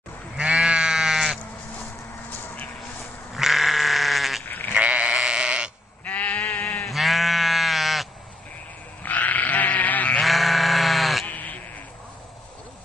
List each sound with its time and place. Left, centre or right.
0.4 s sheep: centre
2.4 s a sound: left
3.3 s goat: centre
4.5 s sheep: left
4.7 s sheep: right
5.1 s sheep: centre
6.0 s sheep: left
6.9 s sheep: centre
9.0 s sheep: left
10.2 s sheep: centre
11.2 s bleat: left